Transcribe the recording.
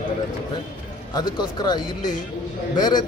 ಅನ್ಸುತ್ತೆ. ಅದಕ್ಕೋಸ್ಕರ ಇಲ್ಲಿ ಬೇರೆ.